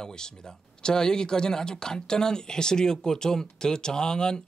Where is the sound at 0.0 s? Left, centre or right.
Centre.